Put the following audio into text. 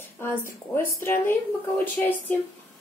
А с другой стороны, боковой части.